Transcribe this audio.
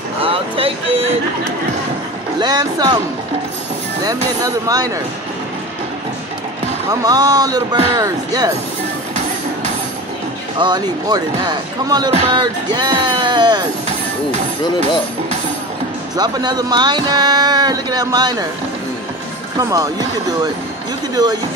I'll take it. Land something. Land me another minor. Come on, little birds. Yes. Oh, I need more than that. Come on, little birds. Yes. Ooh, fill it up. Drop another minor. Look at that minor. Come on, you can do it. You can do it. You can.